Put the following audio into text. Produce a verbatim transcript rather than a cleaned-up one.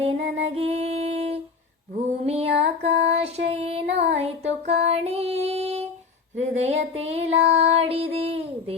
ನನಗೆ. ಭೂಮಿ ಆಕಾಶ ಏನಾಯಿತು ಕಾಣೆ, ಹೃದಯ ತೇಲಾಡಿದೆ.